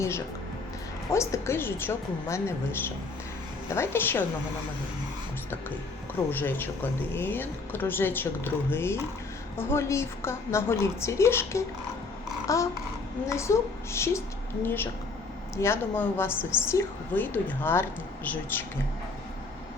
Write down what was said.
Ніжок. Ось такий жучок у мене вийшов. Давайте ще одного намалюємо. Ось такий кружечок один, кружечок другий, голівка, на голівці ріжки, а внизу 6 ніжок. Я думаю, у вас у всіх вийдуть гарні жучки.